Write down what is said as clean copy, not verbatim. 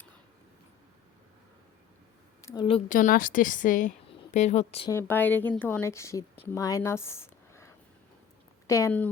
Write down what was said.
লোকজন আসতেছে, বের হচ্ছে। বাইরে কিন্তু অনেক শীত, -10।